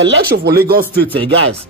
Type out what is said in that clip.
Election for Lagos State, guys.